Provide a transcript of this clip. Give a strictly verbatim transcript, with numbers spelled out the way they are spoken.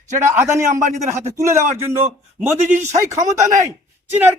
সেটা আদানি আম্বানিদের হাতে তুলে দেওয়ার জন্য মোদিজির সেই ক্ষমতা নেই। চীনের।